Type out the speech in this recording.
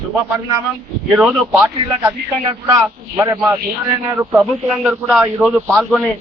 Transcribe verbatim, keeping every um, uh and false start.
శుభ పరిణామం. ఈ రోజు పార్టీలకు అతీతంగా కూడా మరి మా సింగరేణి ప్రముఖులందరూ కూడా ఈ రోజు పాల్గొని.